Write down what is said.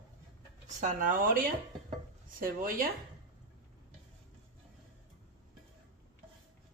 Zanahoria, cebolla.